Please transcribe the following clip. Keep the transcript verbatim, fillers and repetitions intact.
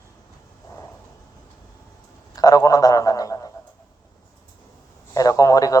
কারো কোনো ধারণা নেই। এরকম হরিকথা।